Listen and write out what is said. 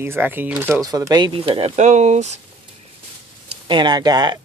I can use those for the babies. I got those. And I got